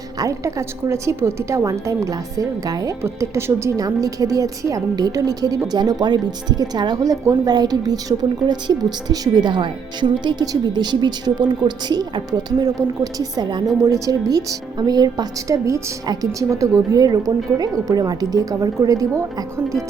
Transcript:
আরেকটা কাজ করেছি, প্রতিটা ওয়ান টাইম গ্লাসের গায়ে প্রত্যেকটা সবজির নাম লিখে দিয়েছি এবং ডেটও লিখে দিব, যেন পরে বীজ থেকে চারা হলে কোন ভ্যারাইটির বীজ রোপণ করেছি বুঝতে সুবিধা হয়। শুরুতেই কিছু বিদেশি বীজ রোপণ করছি, আর প্রথমে রোপণ করছি সেরানো মরিচের বীজ। আমি এর 5টা বীজ 1 ইঞ্চি মতো গভীরে রোপণ করে উপরে মাটি দিয়ে কভার করে দিব। এখন দিচ্ছি।